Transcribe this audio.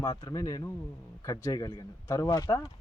మాత్రమే నేను కట్ చేయగలిగాను. తరువాత.